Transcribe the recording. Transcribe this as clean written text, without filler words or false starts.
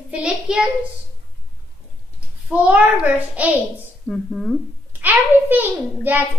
Philippians 4 verse 8. Everything that